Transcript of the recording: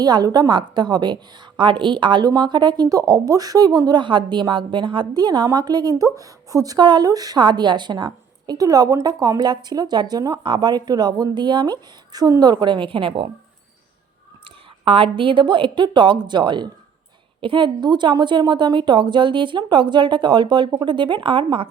আলুটা মাখতে হবে। আর এই আলু মাখাটা কিন্তু অবশ্যই বন্ধুরা হাত দিয়ে মাখবেন, হাত দিয়ে না মাখলে কিন্তু ফুচকার আলুর স্বাদই আসে না। একটু লবণটা কম লাগছিল, যার জন্য আবার একটু লবণ দিয়ে আমি সুন্দর করে মেখে নেব। আর দিয়ে দেবো একটু টক জল। এখানে 2 চামচের মতো আমি টক জল দিয়েছিলাম। টক জলটাকে অল্প অল্প করে দেবেন আর।